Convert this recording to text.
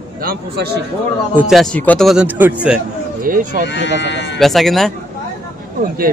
দাম 85। 85। কত পর্যন্ত উঠছে? এই 70 কাছাকাছি। বেচা কিনা?